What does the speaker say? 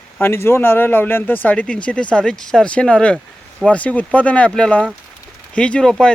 आणि जो नारळ लावल्यानंतर 350 ते 450 नारळ वार्षिक उत्पादन आहे आपल्याला. ही जी रोपं आहेत.